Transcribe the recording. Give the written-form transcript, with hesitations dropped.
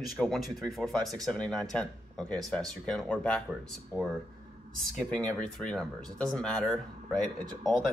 Just go 1, 2, 3, 4, 5, 6, 7, 8, 9, 10. Okay, as fast as you can, or backwards, or skipping every three numbers. It doesn't matter, right? All that